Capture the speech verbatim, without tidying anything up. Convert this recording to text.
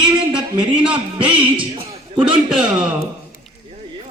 Even that Marina Beach couldn't uh,